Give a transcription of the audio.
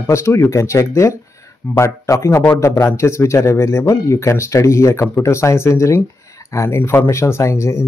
Campus tour, you can check there. But talking about the branches which are available, you can study here computer science engineering and information science.